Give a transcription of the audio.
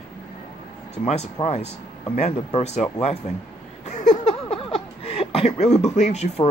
To my surprise, Amanda burst out laughing. I really believed you for